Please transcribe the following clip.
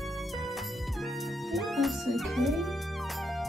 I think that's okay.